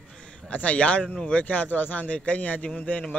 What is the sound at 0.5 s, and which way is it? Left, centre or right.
Speech, left.